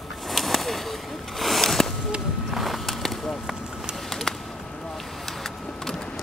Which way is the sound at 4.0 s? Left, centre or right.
Centre.